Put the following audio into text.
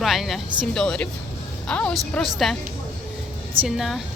Натуральне 7 доларів. А ось просте. Ціна.